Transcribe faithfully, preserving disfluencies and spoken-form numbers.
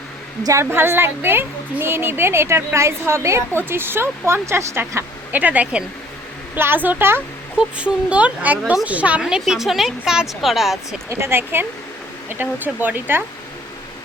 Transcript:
যার ভাল লাগবে নিয়ে নিবেন। এটার প্রাইস হবে পঁচিশশো পঞ্চাশ টাকা। এটা দেখেন, প্লাজোটা খুব সুন্দর, একদম সামনে পিছনে কাজ করা আছে। এটা দেখেন, এটা হচ্ছে বডিটা।